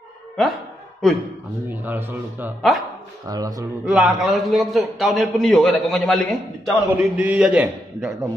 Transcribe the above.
Hah? Woi. Kami kalah selut, Kak. Hah? Kalah selut. Lah, kalah selut kau nelpon dio kan, kau ngajak maling, eh? Cak mano kau di Aceh? Dak tahu.